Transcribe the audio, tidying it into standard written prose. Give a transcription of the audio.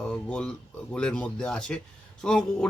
গোলের মধ্যে আছে। সো।